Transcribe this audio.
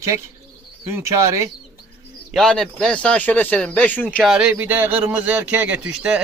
Erkek hünkârı. Yani ben sana şöyle söyleyeyim. 5 hünkârı bir de kırmızı erkeğe getir işte.